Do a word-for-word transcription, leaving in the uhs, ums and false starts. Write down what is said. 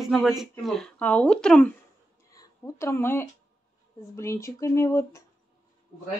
А утром, утром мы с блинчиками вот.